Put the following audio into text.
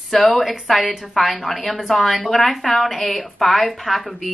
So excited to find on Amazon. When I found a 5-pack of these,